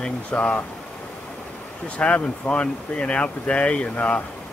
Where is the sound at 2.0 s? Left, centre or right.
Left.